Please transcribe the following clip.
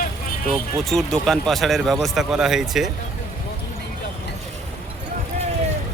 তো প্রচুর দোকান পাশারের ব্যবস্থা করা হয়েছে।